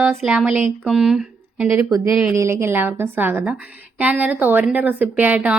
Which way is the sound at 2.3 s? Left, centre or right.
Right.